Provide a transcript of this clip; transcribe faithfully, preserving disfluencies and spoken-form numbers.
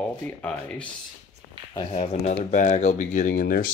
All the ice. I have another bag I'll be getting in there.